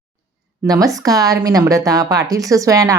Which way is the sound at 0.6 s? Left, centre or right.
Centre.